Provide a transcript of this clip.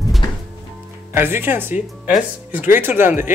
As you can see, S is greater than the